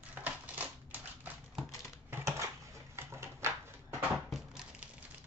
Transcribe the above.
(no speech)